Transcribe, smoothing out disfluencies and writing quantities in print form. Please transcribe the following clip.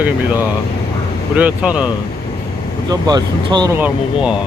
입니다. 우리 차는 부전발 순천으로 가는 무궁화.